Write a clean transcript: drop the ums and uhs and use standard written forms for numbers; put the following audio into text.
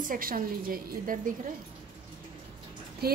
Section लीजिए, इधर दिख रहा है।